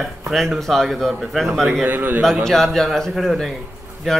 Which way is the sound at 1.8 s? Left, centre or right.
Right.